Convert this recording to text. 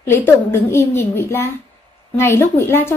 Lý Tụng đứng im nhìn Ngụy La. Ngay lúc Ngụy La cho.